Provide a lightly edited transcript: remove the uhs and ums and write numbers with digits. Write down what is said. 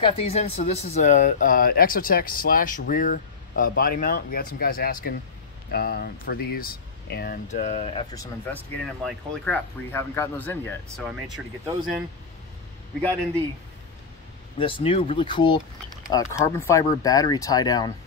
Got these in, so this is a Exotek slash rear body mount. We had some guys asking for these, and after some investigating, I'm like, holy crap, we haven't gotten those in yet. So I made sure to get those in. We got in this new really cool carbon fiber battery tie down.